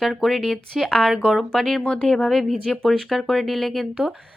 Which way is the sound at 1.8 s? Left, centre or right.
Centre.